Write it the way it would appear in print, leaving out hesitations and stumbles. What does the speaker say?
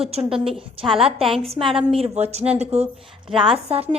కూర్చుంటుంది. చాలా thanks madam మీరు వచ్చినందుకు. రాజ్ సార్ని.